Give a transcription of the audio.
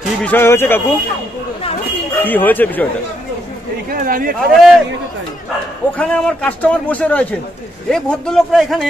কি বিষয় হয়েছে কাকু? কি হয়েছে বিষয়টা? আরে ওখানে আমার কাস্টমার বসে রয়েছে, এই ভদ্রলোকরা এখানে।